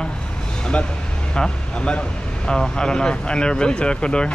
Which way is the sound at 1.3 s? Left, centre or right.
Centre.